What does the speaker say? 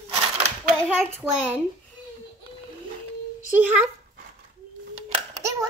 With her twin. She has. They